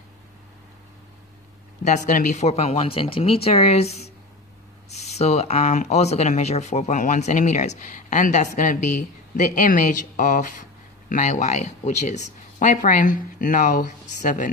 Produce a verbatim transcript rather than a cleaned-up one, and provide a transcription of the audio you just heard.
That's gonna be four point one centimeters. So I'm also gonna measure four point one centimeters, and that's gonna be the image of my y, which is y prime, now seven.